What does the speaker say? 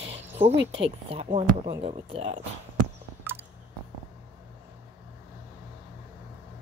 Before we take that one, we're going to go with that.